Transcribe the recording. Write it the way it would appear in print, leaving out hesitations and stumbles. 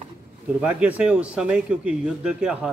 दुर्भाग्य से उस समय क्योंकि युद्ध के